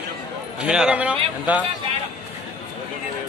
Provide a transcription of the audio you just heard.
అమ్మినారా? ఎంత?